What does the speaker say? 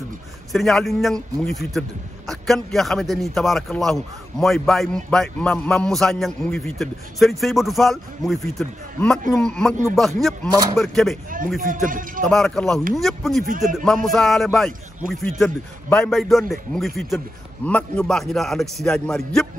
Tudd Serigne Aliou Niang mu ngi fii tëdd, ak kan ki nga xamante ni tabaarakallahu mooy Baye maam Moussa Niang mu ngi fii tëdd, Serigne Seybatu Fall mu ngi fii tëdd, mag ñu baax ñëpp, maam Mbër Kebe mu ngi fii tëdd, tabaarakallahu ñëpp ngi fii tëdd, maam Moussa Ale Baye mu ngi fii tëdd, Baye Mbay Donde mu ngi fii tëdd, mag ñu baax ñi daan ànd ak Seydi Hadji Malick yëpp.